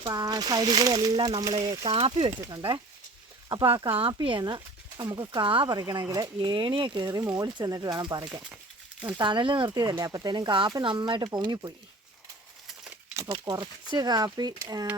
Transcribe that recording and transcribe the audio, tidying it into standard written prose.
സൈഡിൽ കൂടെ എല്ലാം നമ്മൾ കാപ്പി വെച്ചിട്ടുണ്ട്. അപ്പോൾ ആ കാപ്പിയെന്ന് നമുക്ക് കാ പറിക്കണമെങ്കിൽ ഏണിയെ കയറി മുകളിൽ ചെന്നിട്ട് വേണം പറിക്കാൻ. തണൽ നിർത്തിയതല്ലേ, അപ്പോഴത്തേനും കാപ്പി നന്നായിട്ട് പൊങ്ങിപ്പോയി. അപ്പോൾ കുറച്ച് കാപ്പി.